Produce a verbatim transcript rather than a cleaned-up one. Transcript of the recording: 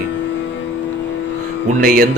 உன்னை எந்த